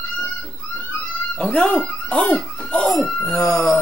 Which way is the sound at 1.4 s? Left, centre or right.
Centre.